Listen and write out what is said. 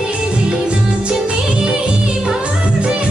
नाच्ने।